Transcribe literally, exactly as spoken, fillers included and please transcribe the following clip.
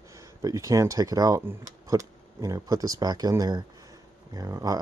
But you can take it out and put, you know, put this back in there. You know, I,